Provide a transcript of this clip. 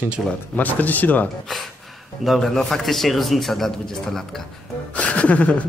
lat. Ma 42. Dobra, no faktycznie różnica dla 20-latka.